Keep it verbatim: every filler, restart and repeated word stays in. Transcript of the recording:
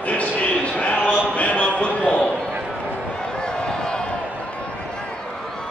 This is Alabama football.